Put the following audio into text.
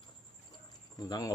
Nang.